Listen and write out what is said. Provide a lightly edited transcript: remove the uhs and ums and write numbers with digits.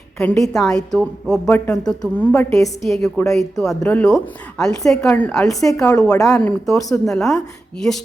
ಖಂಡಿತ ಆಯಿತು. ಒಬ್ಬಟ್ಟಂತೂ ತುಂಬ ಟೇಸ್ಟಿಯಾಗಿ ಕೂಡ ಇತ್ತು. ಅದರಲ್ಲೂ ಅಲಸೆ ಕಾಳು ವಡ ನಿಮ್ಗೆ ತೋರಿಸಿದ್ನಲ್ಲ, ಎಷ್ಟು.